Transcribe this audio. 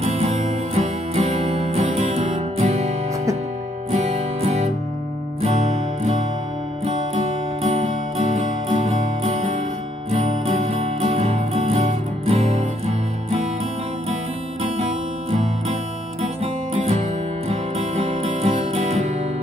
(no speech)